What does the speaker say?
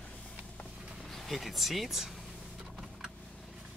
Heated seats.